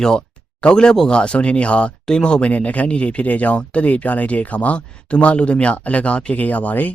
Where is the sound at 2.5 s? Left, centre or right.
Left.